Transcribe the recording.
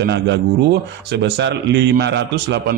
Tenaga guru sebesar 580